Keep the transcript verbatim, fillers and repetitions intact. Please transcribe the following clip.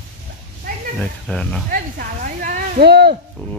देख रहे हैं ना।